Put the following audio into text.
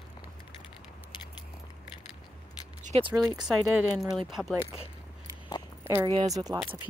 She gets really excited in really public areas with lots of